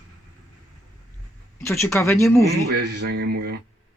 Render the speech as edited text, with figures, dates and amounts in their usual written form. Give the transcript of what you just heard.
I co ciekawe, nie mówi. Mówię ci, że nie mówią.